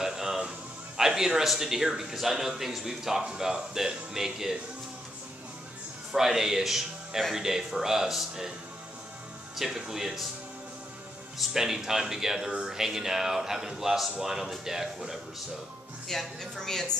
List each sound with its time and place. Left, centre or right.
0.0 s music: centre
0.9 s speech: centre
6.1 s speech: centre
9.6 s speech: centre
11.3 s speech: centre
16.1 s a woman's voice: centre